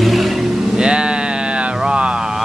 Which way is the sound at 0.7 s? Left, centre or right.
Centre.